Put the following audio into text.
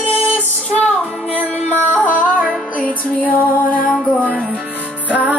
Is strong and my heart leads me on. I'm gonna find.